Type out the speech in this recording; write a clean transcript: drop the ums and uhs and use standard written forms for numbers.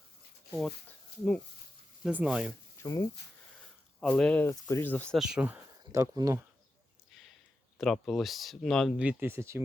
От, ну, не знаю чому, але скоріш за все, що так воно трапилось на 2000.